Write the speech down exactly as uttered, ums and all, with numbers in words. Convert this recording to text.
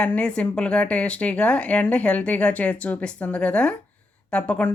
అన్నీ సింపుల్గా, టేస్టీగా అండ్ హెల్తీగా చేసి చూపిస్తుంది కదా, తప్పకుండా.